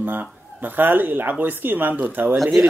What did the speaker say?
Dhaqaale iyo lacag way iska imaan doontaa, waa la heli.